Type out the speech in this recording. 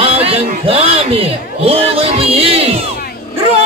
Огоньками улыбнись!